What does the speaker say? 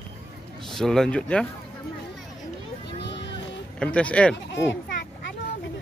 Selanjutnya MTSN.